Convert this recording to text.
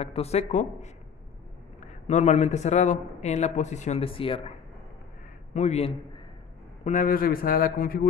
Seco, normalmente cerrado en la posición de cierre. Muy bien, una vez revisada la configuración,